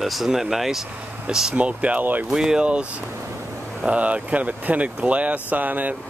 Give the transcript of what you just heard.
This isn't that nice? It's smoked alloy wheels, kind of a tinted glass on it.